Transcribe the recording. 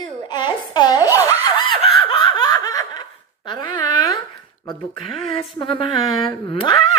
USA! Tara! Magbukas, mga mahal. Mwah!